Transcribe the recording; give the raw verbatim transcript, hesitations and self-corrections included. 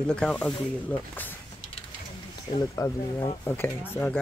Look how ugly it looks. It look ugly, right? Okay, so I got.